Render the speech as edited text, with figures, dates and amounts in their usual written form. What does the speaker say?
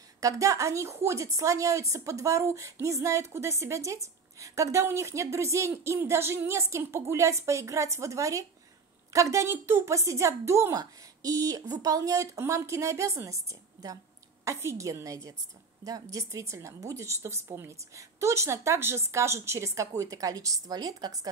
Когда они ходят, слоняются по двору, не знают, куда себя деть? Когда у них нет друзей, им даже не с кем погулять, поиграть во дворе? Когда они тупо сидят дома и выполняют мамкины обязанности? Да, офигенное детство. Да, действительно, будет что вспомнить. Точно так же скажут через какое-то количество лет, как сказал.